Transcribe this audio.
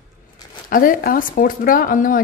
അത് ആ സ്പോർട്സ് ബ്രാ അന്ന്.